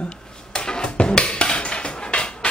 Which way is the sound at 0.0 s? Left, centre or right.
Left.